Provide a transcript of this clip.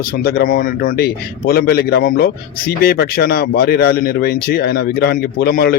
సొంత గ్రామం అయినటువంటి పోలంపల్లి గ్రామంలో సిపిఐ పక్షాన భారీ ర్యాలీ నిర్వహించి ఆయన విగ్రహానికి పూలమాలలు